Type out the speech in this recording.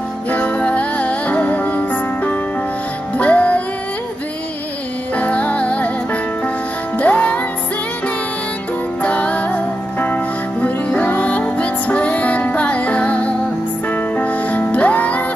Your eyes, baby, I'm dancing in the dark with you between my arms. Baby.